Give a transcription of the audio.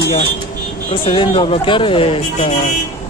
Ya procediendo a bloquear esta.